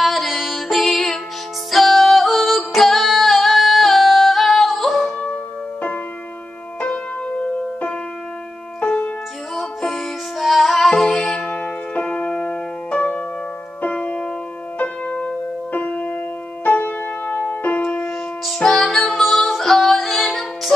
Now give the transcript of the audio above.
Leave, so go. You'll be fine. Trying to move on.